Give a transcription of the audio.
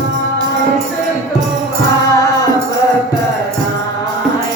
تون آپ.